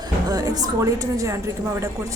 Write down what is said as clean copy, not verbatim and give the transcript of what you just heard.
Exfoliate ഒന്നും ചെയ്യാണ്ടിരിക്കുമ്പോൾ അവിടെ കുറച്ച്.